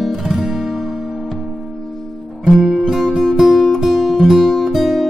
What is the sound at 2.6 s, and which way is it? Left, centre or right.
Music, right.